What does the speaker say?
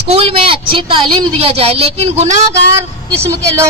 School में अच्छी तालीम दिया जाए, लेकिन गुनाहगार किस्म के लोग।